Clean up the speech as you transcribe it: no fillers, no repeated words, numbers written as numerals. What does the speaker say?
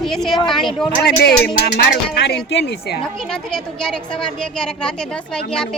છે, પાણી ડોળું આવે છે, અનિયમિત પાણી આવે છે. નક્કી નથી રહેતું, ક્યારેક સવાર દે, ક્યારેક રાતે 10 વાગે આપે.